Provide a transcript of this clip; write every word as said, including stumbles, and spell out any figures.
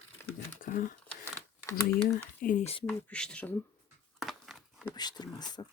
Bir dakika. Burayı en iyisi yapıştıralım. Yapıştırmazsak.